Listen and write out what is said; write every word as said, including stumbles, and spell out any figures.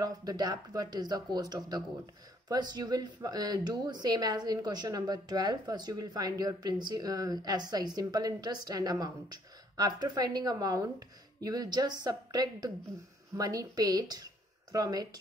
Of the debt, what is the cost of the good? First you will uh, do same as in question number twelve. First you will find your princi- uh, S I, simple interest and amount. After finding amount, you will just subtract the money paid from it.